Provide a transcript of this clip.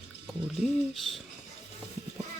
Куліш.